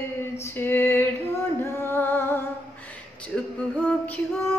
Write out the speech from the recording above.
छेड़ो ना, चुप हो क्यों।